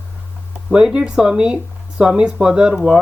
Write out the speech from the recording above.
Why did Swami's father